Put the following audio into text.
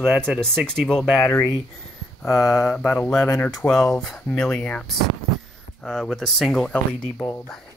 That's at a 60 volt battery, about 11 or 12 milliamps with a single LED bulb.